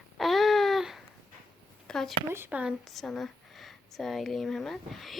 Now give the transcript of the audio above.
Kaçmış, ben sana söyleyeyim hemen.